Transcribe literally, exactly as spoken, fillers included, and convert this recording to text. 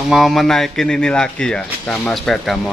Mau menaikin ini lagi ya sama sepeda motor.